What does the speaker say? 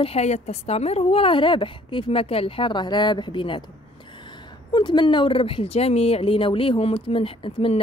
الحياة تستمر، هو راه رابح كيف ما كان الحال، راه رابح بيناتهم. ونتمناو الربح للجميع، لينا وليهم، ونتمنى.